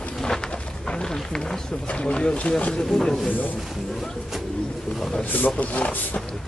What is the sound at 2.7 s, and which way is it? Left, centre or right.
Speech, centre.